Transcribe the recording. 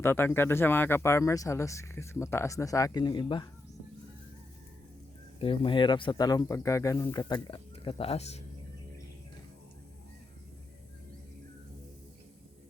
Tatangkad na siya mga ka-farmers, halos mataas na sa akin yung iba. Ito yung mahirap sa talong pagka ganun kataas.